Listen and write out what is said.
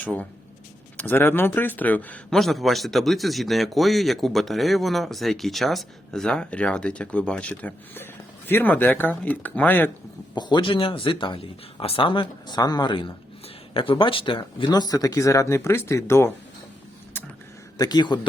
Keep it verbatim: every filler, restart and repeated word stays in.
Зарядного пристрою можна побачити таблицю, згідно якої яку батарею воно за який час зарядить, як ви бачите. Фірма Дека має походження з Італії, а саме Сан-Марино. Як ви бачите, відноситься такий зарядний пристрій до таких от.